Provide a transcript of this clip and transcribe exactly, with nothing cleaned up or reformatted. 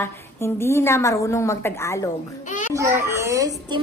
Hindi na marunong magtagalog. Here is Team.